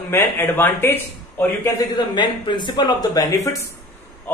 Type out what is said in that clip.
Main advantage, or you can say it is the main principle of the benefits.